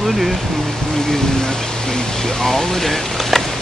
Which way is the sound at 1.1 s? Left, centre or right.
Centre.